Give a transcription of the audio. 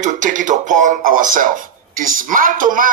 To take it upon ourselves. It is man to man.